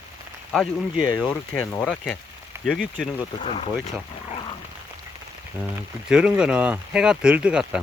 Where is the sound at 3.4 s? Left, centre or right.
Left.